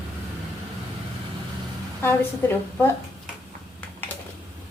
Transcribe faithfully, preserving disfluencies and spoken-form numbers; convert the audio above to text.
ആവശ്യത്തിന് ഉപ്പ്.